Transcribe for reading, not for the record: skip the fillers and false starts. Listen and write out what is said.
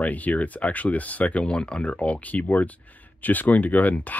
Right here, it's actually the second one under all keyboards. Just going to go ahead and